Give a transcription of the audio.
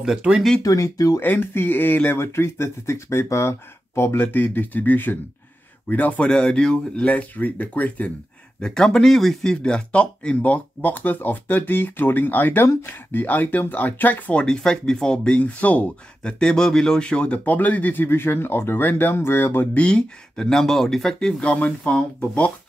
The 2022 NCEA Level 3 Statistics paper, Probability Distribution. Without further ado, let's read the question. The company received their stock in boxes of 30 clothing items. The items are checked for defects before being sold. The table below shows the probability distribution of the random variable D, the number of defective garments found per box.